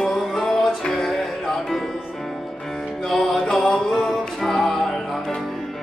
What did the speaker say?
너 더욱 찬란해.